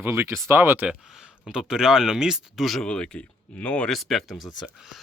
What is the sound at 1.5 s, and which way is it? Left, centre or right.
Speech, centre.